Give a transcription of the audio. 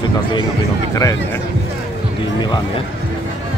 Kafe ngopi-ngopi keren ya di Milan ya.